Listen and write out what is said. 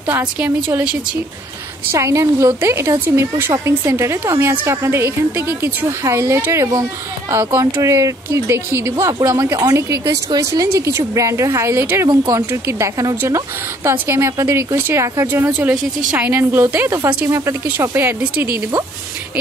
তো আজকে আমি চলে এসেছি শাইন অ্যান্ড গ্লোতে, এটা হচ্ছে মিরপুর শপিং সেন্টারে। তো আমি আজকে আপনাদের এখান থেকে কিছু হাইলাইটার এবং কন্ট্যুরের কিট দেখিয়ে দিব। আপুরা আমাকে অনেক রিকোয়েস্ট করেছিলেন যে কিছু ব্র্যান্ডের হাইলাইটার এবং কন্ট্যুর কিট দেখানোর জন্য। তো আজকে আমি আপনাদের রিকোয়েস্টে রাখার জন্য চলে এসেছি শাইন অ্যান্ড গ্লোতে। তো ফার্স্টে আমি আপনাদেরকে শপের অ্যাড্রেসটি দিয়ে দিব।